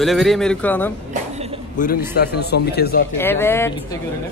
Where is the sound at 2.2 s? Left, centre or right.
Left.